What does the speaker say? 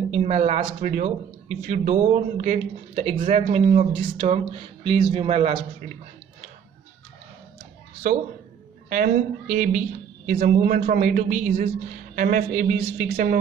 In my last video. If you don't get the exact meaning of this term, please view my last video. So MAB is a movement from A to B, is MFAB is fixed.